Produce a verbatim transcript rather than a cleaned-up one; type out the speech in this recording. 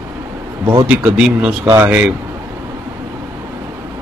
बहुत ही कदीम नुस्खा है।